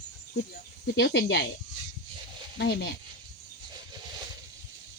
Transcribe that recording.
ก๋วยเตี๋ยวเส้นใหญ่ มาให้แม่